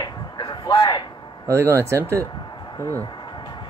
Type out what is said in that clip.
There's a flag. Are they going to attempt it? Ooh.